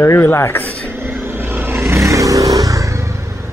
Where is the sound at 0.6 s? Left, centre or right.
Centre.